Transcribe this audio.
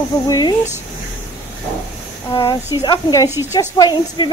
Wound. She's up and going. She's just waiting to be